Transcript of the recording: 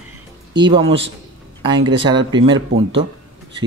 Y vamos a ingresar al primer punto, ¿sí?